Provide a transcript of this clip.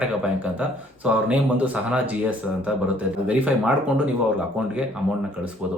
Bank ಅಂತ. So ಅವ್ರ name ಬಂದು ಸಹನಾ GS ಅಂತ ಬರುತ್ತೆ. ವೆರಿಫೈ ಮಾಡಿಕೊಂಡು ನೀವು ಅವ್ರ ಅಕೌಂಟ್ಗೆ ಅಮೌಂಟ್ನ ಕಳಿಸ್ಬೋದು.